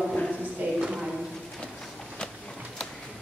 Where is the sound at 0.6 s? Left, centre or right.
Right.